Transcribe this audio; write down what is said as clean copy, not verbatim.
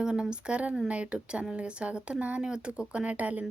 ನಮಸ್ಕಾರ, ನನ್ನ ಯೂಟ್ಯೂಬ್ ಚಾನಲ್ಗೆ ಸ್ವಾಗತ. ನಾನಿವತ್ತು ಕೊಕೊನಟ್ ಹಾಲಿಂದ.